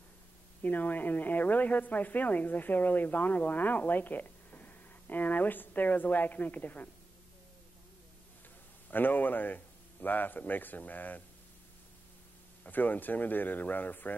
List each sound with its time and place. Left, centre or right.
0.6 s a woman's voice: left
8.9 s a man's voice: left
12.6 s a man's voice: left